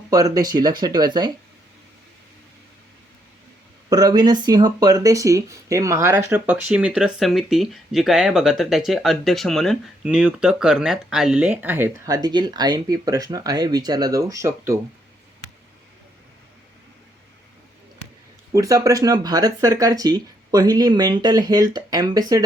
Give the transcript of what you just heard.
परदेशी, लक्षात ठेवायचं आहे. प्रवीण सिंह परदेशी हे महाराष्ट्र पक्षी मित्र समिती जी काय आहे बघा, तर त्याचे अध्यक्ष म्हणून नियुक्त करण्यात आलेले आहेत. हा देखील IMP प्रश्न आहे, विचारला जाऊ शकतो. पुढचा प्रश्न, भारत सरकारची पहिली mental health ambassador.